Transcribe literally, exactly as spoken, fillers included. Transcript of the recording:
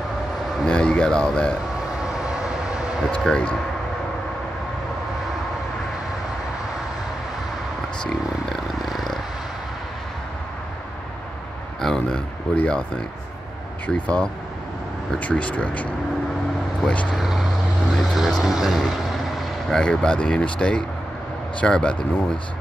Now you got all that. That's crazy. I see one down in there though. I don't know. What do y'all think? Tree fall or tree structure? Question. An interesting thing. Right here by the interstate. Sorry about the noise.